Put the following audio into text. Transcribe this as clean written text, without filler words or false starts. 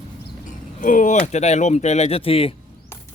โอ้ยจะได้ร่มใจอะไรสักที